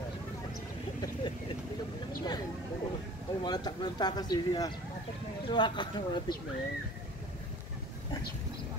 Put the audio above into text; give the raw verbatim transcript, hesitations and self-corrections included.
Bilog naman yan. Ay, mga tak ng takas eh siya. Matik na yan. Matik na yan.